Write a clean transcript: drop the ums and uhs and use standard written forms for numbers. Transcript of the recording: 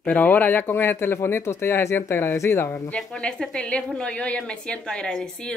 Pero ahora ya con ese telefonito usted ya se siente agradecida, ¿verdad? Ya con este teléfono yo ya me siento agradecida.